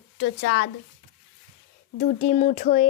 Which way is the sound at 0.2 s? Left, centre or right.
Left.